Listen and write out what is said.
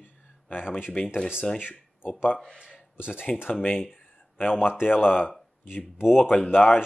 né, realmente bem interessante. Opa! Você tem também, né, uma tela de boa qualidade.